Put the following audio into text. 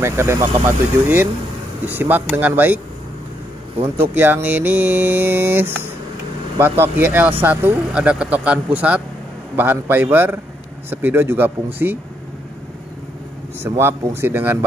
Maker 5,7 in, disimak dengan baik. Untuk yang ini batok YL1, ada ketokan pusat, bahan fiber, speedo juga fungsi. Semua fungsi dengan